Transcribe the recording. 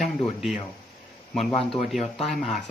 ช่างโดดเดี่ยว เหมือนวาฬตัวเดียวใต้มหาส